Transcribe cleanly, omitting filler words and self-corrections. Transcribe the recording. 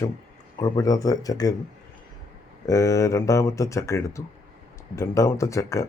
കുഴപ്പമില്ലാത്ത ചക്കയായിരുന്നു. രണ്ടാമത്തെ ചക്ക എടുത്തു. രണ്ടാമത്തെ ചക്ക.